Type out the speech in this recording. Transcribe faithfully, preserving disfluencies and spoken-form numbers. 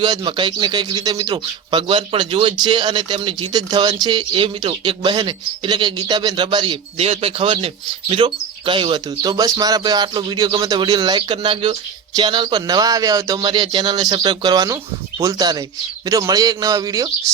વિવાદમાં કંઈક ને કંઈક રીતે મિત્રો ભગવાન પણ જુએ જ છે અને તેમની જીત જ થવાની છે એ મિત્રો એક બહેને એટલે કે ગીતાબેન રબારીએ દેવતભાઈ ખબરને મિત્રો કહ્યું હતું. તો બસ મારા ભાઈ, આટલો વિડીયો ગમે તો વિડીયો લાઈક કરી નાખજો. ચેનલ પર નવા આવ્યા હોય તો અમારી આ ચેનલને સબસ્ક્રાઈબ કરવાનું ભૂલતા નહીં. મિત્રો, મળીએ એક નવા વિડીયો.